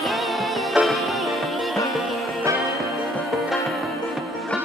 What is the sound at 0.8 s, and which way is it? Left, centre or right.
Music, centre.